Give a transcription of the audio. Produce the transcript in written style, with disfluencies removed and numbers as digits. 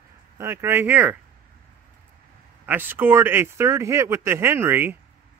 Like right here. I scored a third hit with the Henry.